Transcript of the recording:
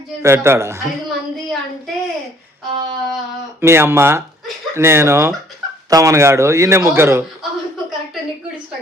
పెట్టాడా? 5 మంది అంటే మీ అమ్మ, నేను, తమన్ గాడు, ఈయనే ముగ్గురు. అవును, కరెక్ట్. నీకు కూడా ఇష్టం.